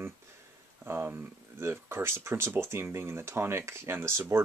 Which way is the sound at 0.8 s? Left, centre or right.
Right.